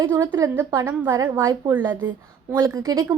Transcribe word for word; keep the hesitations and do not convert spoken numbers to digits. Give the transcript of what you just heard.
தூரத்திலிருந்து பணம் வர வாய்ப்பு உள்ளது. உங்களுக்கு கிடைக்கும்.